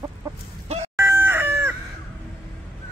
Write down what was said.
(no speech)